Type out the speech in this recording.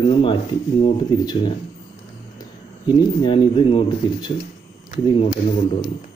നിന്ന് മാറ്റി ഇങ്ങോട്ട് തിരിച്ചു ഞാൻ. ഇനി ഞാൻ ഇത് ഇങ്ങോട്ട് തിരിച്ചു, ഇത് ഇങ്ങോട്ട് തന്നെ കൊണ്ടുവന്നു.